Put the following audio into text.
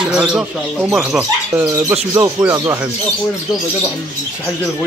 شي حاجة ومرحبا. باش نبداو خويا عبد الرحيم. أخويا نبداو بعدا بواحد شي حاجة ديال.